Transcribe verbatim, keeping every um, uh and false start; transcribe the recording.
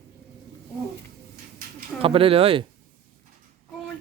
เข้าไปได้เลย กูมัน